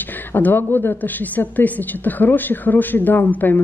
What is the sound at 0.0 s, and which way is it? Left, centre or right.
A woman's voice, left.